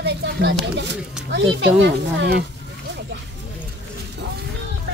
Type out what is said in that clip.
Tôi chống nó ha.